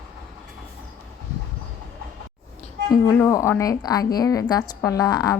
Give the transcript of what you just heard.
এগুলো অনেক আগের গাছপালা।